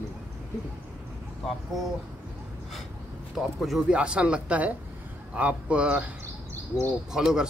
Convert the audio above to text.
ठीक है। तो आपको जो भी आसान लगता है आप वो फॉलो कर।